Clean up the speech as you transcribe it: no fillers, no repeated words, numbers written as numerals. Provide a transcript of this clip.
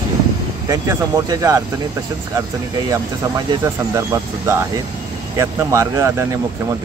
त्यांच्या समोरच्या ज्या अडचणी तशाच अडचणी काही आमच्या समाजाच्या संदर्भात सुद्धा आहेत. त्यातनं मार्ग आदरणीय मुख्यमंत्री.